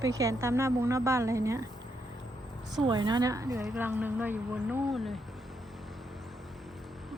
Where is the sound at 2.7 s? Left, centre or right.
Centre.